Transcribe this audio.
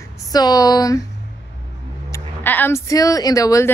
So I am still in the wilderness.